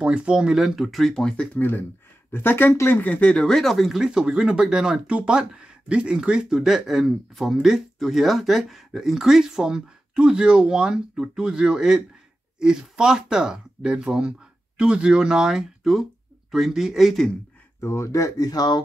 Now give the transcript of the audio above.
0.4 million to 3.6 million. The second claim, you can say the rate of increase. So we're going to break that down in two parts. This increase to that and from this to here, okay? The increase from 201 to 208 is faster than from 209 to 2018. So that is how